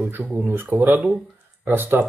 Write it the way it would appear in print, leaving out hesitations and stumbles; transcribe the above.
Чугунную сковороду, растапливаем.